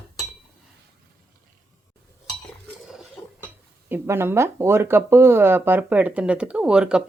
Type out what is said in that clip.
இப்போ நம்ம ஒரு கப்பு பருப்பு எடுத்துன்றதுக்கு ஒரு கப்பு.